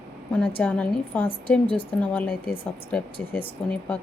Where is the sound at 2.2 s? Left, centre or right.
Left.